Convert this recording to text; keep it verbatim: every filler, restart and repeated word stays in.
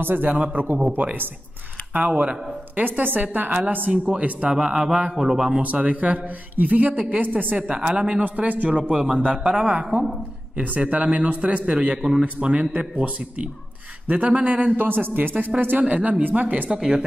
Ya no me preocupo por ese. Ahora, este z a la cinco estaba abajo, lo vamos a dejar. Y fíjate que este z a la menos tres yo lo puedo mandar para abajo, el z a la menos tres, pero ya con un exponente positivo. De tal manera entonces que esta expresión es la misma que esto que yo tengo.